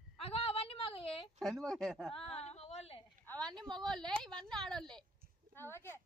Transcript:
అగో అవన్నీ మగయే. అవన్నీ మగోళ్ళే, ఇవన్నీ ఆడోళ్ళే. ఓకే.